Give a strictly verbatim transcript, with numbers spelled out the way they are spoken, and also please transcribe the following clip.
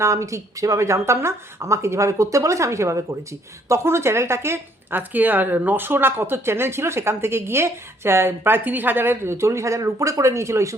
আমি ঠিক সেভাবে জানতাম না, আমাকে যেভাবে করতে বলেছে আমি সেভাবে করেছি। তখনও চ্যানেলটাকে আজকে আর নশো না কত চ্যানেল ছিল, সেখান থেকে গিয়ে প্রায় তিরিশ হাজারের চল্লিশ হাজারের উপরে করে নিয়েছিল। এই।